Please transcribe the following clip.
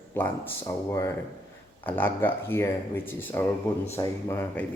Plants, our alaga here, which is our bonsai, mga kaibigan.